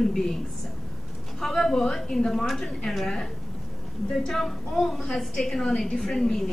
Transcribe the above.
Beings. However, in the modern era, the term Om has taken on a different meaning.